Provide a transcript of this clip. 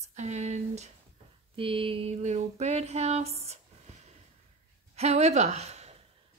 And the little birdhouse. However,